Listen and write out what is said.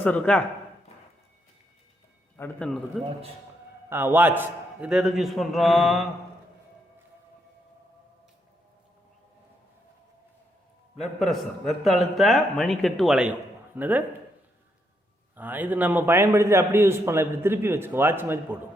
இருக்கா? அடுத்து என்ன இருக்குது? வாட்ச். இது எதுக்கு யூஸ் பண்ணுறோம்? பிளட் ப்ரெஷர், ரத்த அழுத்த மணிக்கட்டு வளையம். என்னது? இது நம்ம பயன்படுத்தி அப்படியே யூஸ் பண்ணலாம். இப்படி திருப்பி வச்சுக்கோ, வாட்ச் மாதிரி போடும்.